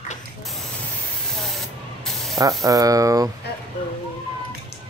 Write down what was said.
Uh-oh. Uh-oh.